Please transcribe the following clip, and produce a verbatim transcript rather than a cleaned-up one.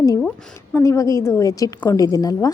ನೀವು ನಾನು ಇವಾಗ ಇದು ಹೆಚ್ಚಿಟ್ಕೊಂಡಿದ್ದೀನಲ್ವ.